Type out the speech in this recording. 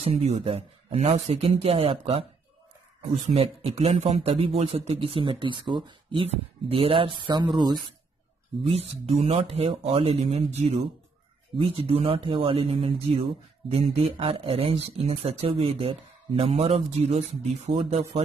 भी होता है। Now second क्या है आपका, उसमें इक्विवेलेंट फॉर्म तभी बोल सकते हो किसी मैट्रिक्स को if there are some rows which do not have all element zero, which do not have all element zero, then they are arranged in such a way that number of zeros before the first।